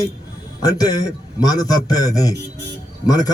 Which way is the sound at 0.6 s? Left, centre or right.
Centre.